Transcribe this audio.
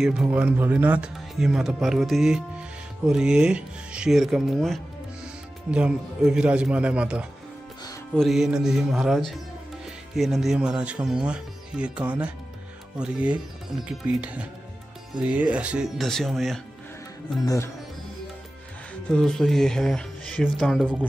ये भगवान भोलेनाथ, ये माता पार्वती जी, और ये शेर का मुंह है जहाँ विराजमान है माता। और ये नंदी जी महाराज, ये नंदी जी महाराज का मुंह है, ये कान है और ये उनकी पीठ है, और ये ऐसे धसे हुए हैं अंदर। तो दोस्तों ये है शिव तांडव।